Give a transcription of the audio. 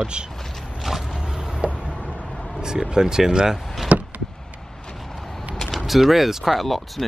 So you get plenty in there. To the rear, there's quite a lot to